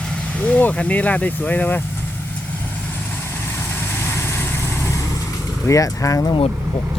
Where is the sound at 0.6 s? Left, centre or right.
Left.